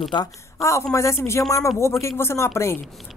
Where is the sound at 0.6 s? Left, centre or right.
Left.